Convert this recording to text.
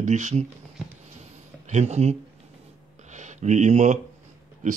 Edition. Hinten, wie immer, ist.